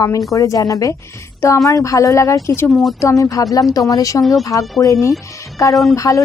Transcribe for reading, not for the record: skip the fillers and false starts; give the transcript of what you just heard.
Comment করে জানাবে। তো আমার ভালো লাগার কিছু মুহূর্ত আমি ভাবলাম তোমাদের সঙ্গেও ভাগ করে নিই, কারণ ভালো।